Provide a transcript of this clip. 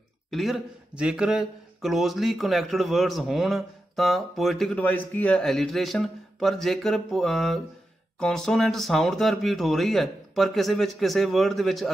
کلیئر؟ جیکر closely connected words ہون تاں پوئٹک ڈیوائس کی ہے؟ ایلیٹریشن۔ پر جیکر کونسوننٹ ساؤنڈ تاں ریپیٹ ہو رہی ہے، پر کسے ورڈ دے وچ۔